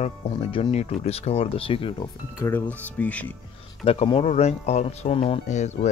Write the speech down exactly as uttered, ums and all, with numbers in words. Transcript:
On a journey to discover the secret of incredible species. The Komodo dragon, also known as